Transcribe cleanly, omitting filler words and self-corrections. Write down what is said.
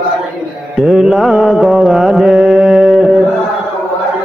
တုလကိးဂၤဒဲး